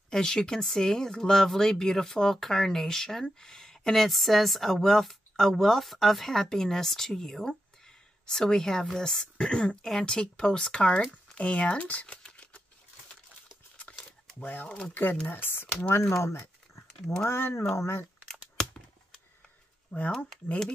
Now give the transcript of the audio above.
As you can see, lovely, beautiful carnation. And it says, a wealth of happiness to you. So we have this antique postcard and, well, goodness, one moment, one moment. Well, maybe.